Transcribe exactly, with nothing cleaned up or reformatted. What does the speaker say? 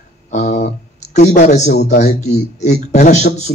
आ, कई बार ऐसे होता है कि एक पहला शब्द सुन।